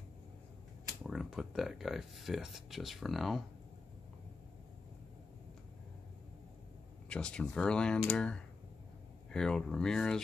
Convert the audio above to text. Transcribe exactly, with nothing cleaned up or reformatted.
We're going to put that guy fifth just for now. Justin Verlander, Harold Ramirez.